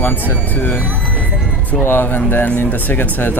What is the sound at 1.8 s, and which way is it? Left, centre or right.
Speech, left.